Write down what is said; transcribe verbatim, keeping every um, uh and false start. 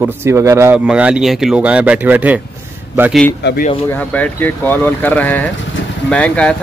कुर्सी वगैरह मंगा लिए हैं कि लोग आए बैठे बैठे। बाकी अभी हम लोग यहाँ बैठ के कॉल वॉल कर रहे हैं। मयंक आया था।